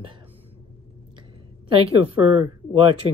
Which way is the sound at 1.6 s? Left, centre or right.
Centre.